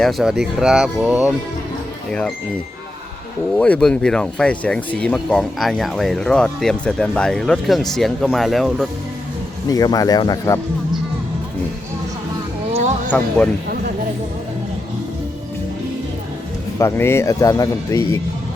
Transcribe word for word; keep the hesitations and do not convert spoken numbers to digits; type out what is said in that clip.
แล้วสวัสดีครับผม นี่ครับนี่ โอ้ยเบิ้งพี่น้องไฟแสงสีมากองอาญะไว้รอเตรียม standby รถเครื่องเสียงก็มาแล้วรถ นี่ก็มาแล้วนะครับ นี่ ข้างบน ฝั่งนี้อาจารย์นักดนตรีอีก